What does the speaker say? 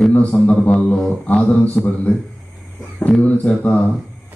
ఎన్నో సందర్భాల్లో ఆదరించబడింది. దేవుని చేత.